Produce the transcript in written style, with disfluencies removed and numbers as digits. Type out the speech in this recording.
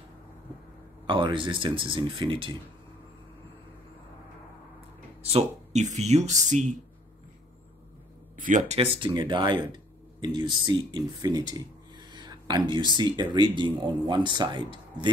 Our resistance is infinity. So if you are testing a diode and you see infinity and you see a reading on one side,